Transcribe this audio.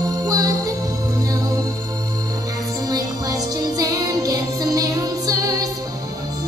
What the people know. Ask them my questions and get some answers.